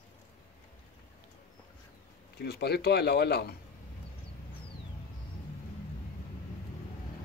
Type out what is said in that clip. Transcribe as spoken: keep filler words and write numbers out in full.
Que nos pase todo de lado a lado.